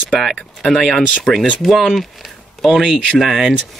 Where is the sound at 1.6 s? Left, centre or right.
Centre.